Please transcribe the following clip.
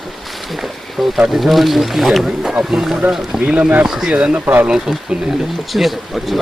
So 37 చూపించండి. అప్పుడు కూడా వీళ్ళ మ్యాప్స్కి ఏదైనా ప్రాబ్లమ్స్ వస్తున్నాయి.